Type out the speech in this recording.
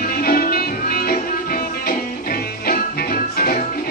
(no speech)